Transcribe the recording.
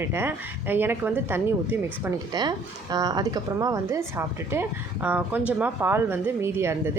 எனக்கு வந்து தண்ணி ஊற்றி மிக்ஸ் பண்ணிக்கிட்டேன். அதுக்கப்புறமா வந்து சாப்பிட்டுட்டு கொஞ்சமாக பால் வந்து மீதியாக இருந்தது.